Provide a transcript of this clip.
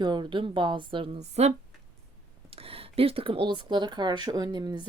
Gördüm bazılarınızı. Bir takım olasılıklara karşı önleminizi